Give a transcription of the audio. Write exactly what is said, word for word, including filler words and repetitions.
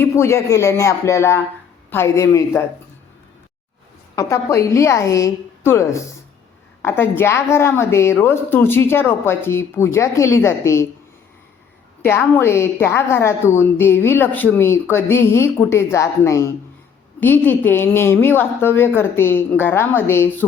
ही पूजा केल्याने आपल्याला फायदे मिळतात. आता पहिली आहे तुळस. आता ज्या घरामध्ये रोज तुळशीच्या रोपाची पूजा केली जाते, त्यामुळे त्या घरातून देवी लक्ष्मी कधीही कुठे जात नाही. ती तिथे नेहमी वास्तव्य करते. घरामध्ये.